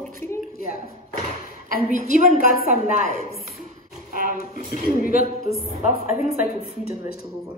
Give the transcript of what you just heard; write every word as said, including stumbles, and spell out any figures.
Yeah. And we even got some knives. Um, we got this stuff. I think it's like for fruit and vegetables.